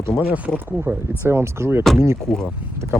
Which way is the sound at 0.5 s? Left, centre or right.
Right.